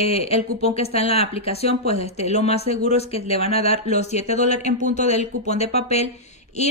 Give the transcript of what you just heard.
El cupón que está en la aplicación, pues lo más seguro es que le van a dar los $7 en punto del cupón de papel y